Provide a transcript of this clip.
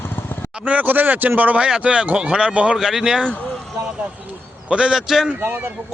আপনারা কোথায় যাচ্ছেন বড় ভাই, এত ঘোড়ার বহর গাড়ি নিয়ে কোথায় যাচ্ছেন?